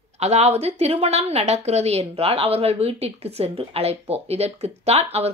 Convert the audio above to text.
அதாவது திருமணம் நடக்கிறது என்றால் அவர்கள் வீட்டிற்கு சென்று அழைப்போம். இதற்குத்தான்.